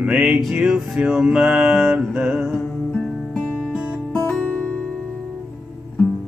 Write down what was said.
Make you feel my love.